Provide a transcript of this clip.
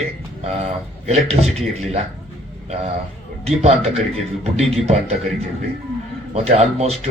Electricity ಇರಲಿಲ್ಲ. ದೀಪ ಅಂತ ಕರಿತಿದ್ವಿ, ಬುಡ್ಡಿ ದೀಪ ಅಂತ ಕರಿತಿದ್ವಿ. ಮತ್ತು ಆಲ್ಮೋಸ್ಟ್.